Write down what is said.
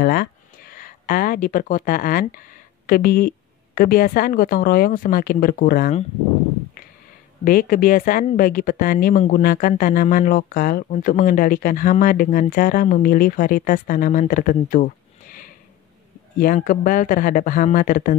Adalah A. Di perkotaan, kebiasaan gotong royong semakin berkurang. B. Kebiasaan bagi petani menggunakan tanaman lokal untuk mengendalikan hama dengan cara memilih varietas tanaman tertentu yang kebal terhadap hama tertentu.